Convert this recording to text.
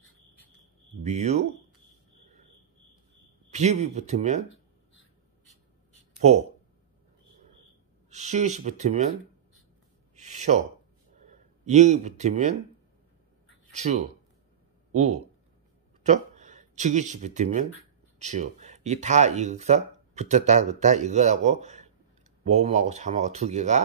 뮤, 비읍이 붙으면 보, 시옷이 붙으면 쇼, 이응이 붙으면 주, 우, 그죠? 지읒이 붙으면 주. 이게 다 이거서 붙었다 붙다 이거하고 모음하고 자음하고 두 개가.